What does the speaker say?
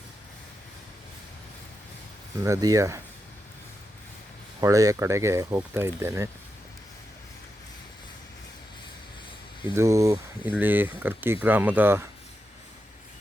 ನದಿಯ ಹೊಳೆಯ ಕಡೆಗೆ ಹೋಗ್ತಾ ಇದ್ದೇನೆ. ಇದು ಇಲ್ಲಿ ಕರ್ಕಿ ಗ್ರಾಮದ.